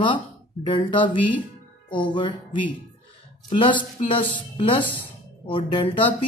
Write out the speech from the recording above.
Delta V over V plus plus plus और delta P.